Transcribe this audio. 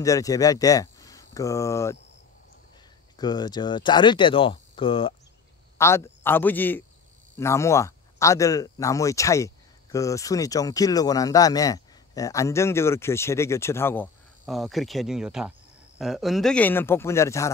복분자를 재배할 때 자를 때도 아버지 나무와 아들 나무의 차이, 그 순이 좀 기르고 난 다음에 안정적으로 세대 교체도 하고 그렇게 해주는 게 좋다. 언덕에 있는 복분자를 잘.